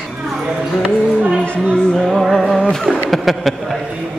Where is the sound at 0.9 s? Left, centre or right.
Centre.